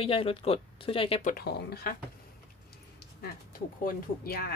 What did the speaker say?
ย่อยลดกรดช่วยย่อยแก้ปวดท้องนะคะ ถูกคนถูกยา